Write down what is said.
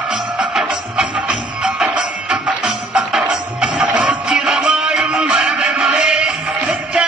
ഓച്ചിറവാഴും.